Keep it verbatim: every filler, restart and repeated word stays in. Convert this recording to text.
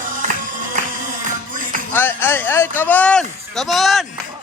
Come on, come on.